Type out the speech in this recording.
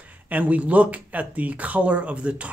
And we look at the color of the